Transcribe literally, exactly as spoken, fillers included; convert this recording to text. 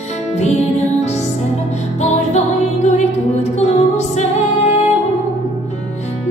Viena asara pār vaigu ritot klusē.